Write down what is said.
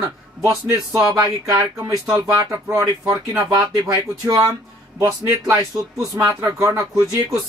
बस्नेत सहभागी कार्यक्रम स्थलबाट प्रहरी फर्किन बाध्य भएको थियो। बस्नेतलाई सोधपुछ मात्र गर्न खोजिएको।